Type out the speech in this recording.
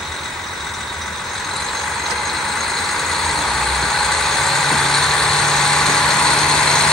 (no speech)